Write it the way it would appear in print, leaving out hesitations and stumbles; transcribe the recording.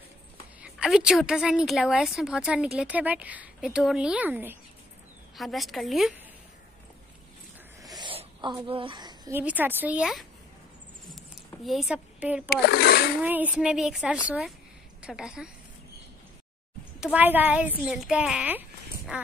अभी छोटा सा निकला हुआ है, इसमें बहुत सारे निकले थे बट ये तोड़ लिए हमने, हार्वेस्ट कर लिए। अब ये भी सरसों ही है, यही सब पेड़ पौधे लगे हुए हैं। इसमें भी एक सरसों है छोटा सा। तो बाय गाइस, मिलते हैं।